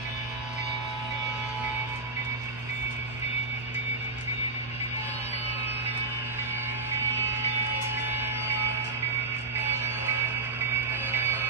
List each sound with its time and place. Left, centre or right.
11.1 s music: centre